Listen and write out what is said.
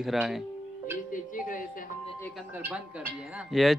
रहा है। इसलिए चीख रहे, इसे हमने एक अंदर बंद कर दिया ना। ये।